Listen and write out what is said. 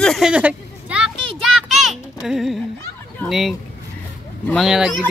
Jaki, Jaki. Nih, emangnya lagi.